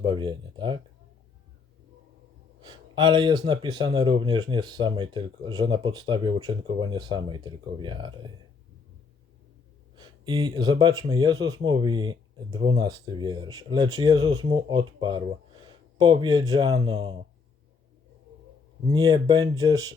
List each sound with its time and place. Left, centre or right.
0.0 s speech: centre
2.6 s speech: centre
9.9 s speech: centre
18.9 s speech: centre